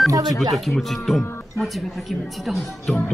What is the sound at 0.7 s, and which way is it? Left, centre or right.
Speech, centre.